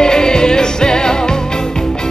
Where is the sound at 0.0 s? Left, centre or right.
Left.